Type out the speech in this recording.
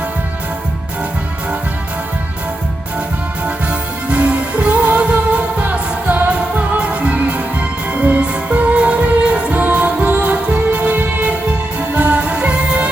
Дніпрова та Карпати, простори золоті, на.